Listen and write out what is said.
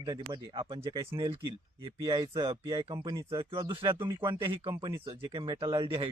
पद्धतीमध्ये आपण जे काही स्नेल किल हे PI कंपनीचं किंवा दुसऱ्या तुम्ही कोणत्याही कंपनीचं जे काही मेटल अल्डिहाइड.